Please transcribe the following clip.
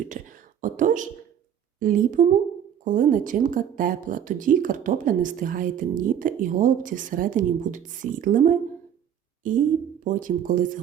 Отож, ліпимо, коли начинка тепла, тоді картопля не встигає темніти і голубці всередині будуть світлими. І потім, коли